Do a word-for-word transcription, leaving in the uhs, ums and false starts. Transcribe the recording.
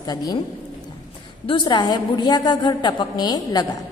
का दिन था। दूसरा है बुढ़िया का घर टपकने लगा।